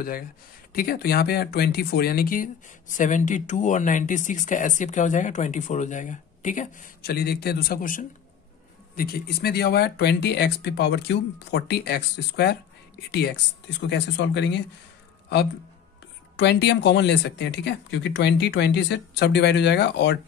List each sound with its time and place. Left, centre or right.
0.7 s speech: left
16.3 s speech: left